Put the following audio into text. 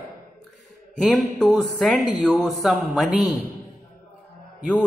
Him to send you some money. You.